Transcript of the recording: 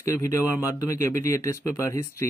আজকের ভিডিও আমার মাধ্যমিক ABTA test paper history.